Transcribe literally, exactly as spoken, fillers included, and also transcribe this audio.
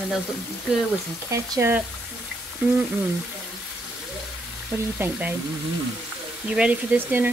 And those look good with some ketchup. Mm-mm. What do you think, babe? Mm-hmm. You ready for this dinner?